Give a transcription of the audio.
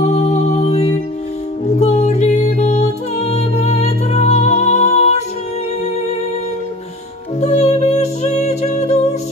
Gorljivo tebe tražim, tebi życia.